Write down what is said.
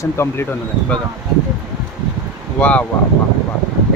Complete होणार आहे बघा. वा वा वा वा.